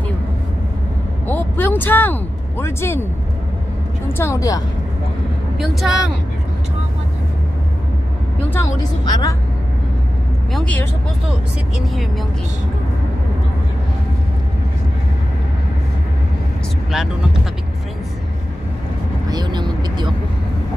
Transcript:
Oh, 평창! 울진! 평창 어디야? 평창! 평창 어디 숲 알아? 명기, you're supposed to sit in here, 명기. Suplado ng katabi ko, friends. Ayaw niyang mag-video ako.